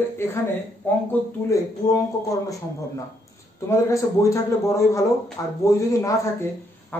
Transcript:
এখানে অঙ্ক তুলে পুরো অঙ্ক করানো সম্ভব না। তোমাদের কাছে বই থাকলে বড়ই ভালো, আর বই যদি না থাকে।